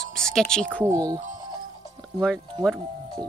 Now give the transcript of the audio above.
Sketchy cool. What?